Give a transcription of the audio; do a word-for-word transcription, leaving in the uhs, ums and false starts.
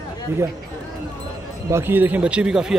ठीक है। बाकी ये देखें बच्चे भी काफ़ी।